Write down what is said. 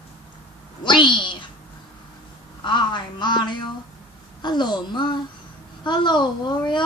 Wee! Hi, Mario. Hello, Hello, Wario.